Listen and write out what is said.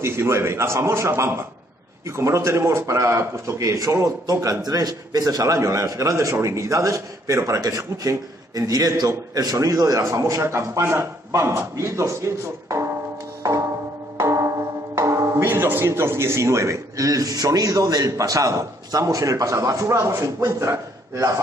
19, la famosa bamba. Y como no tenemos para, puesto que solo tocan tres veces al año las grandes solemnidades, pero para que escuchen en directo el sonido de la famosa campana bamba, 1219, el sonido del pasado. Estamos en el pasado. A su lado se encuentra la